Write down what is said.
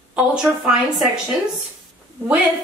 Ultra fine sections with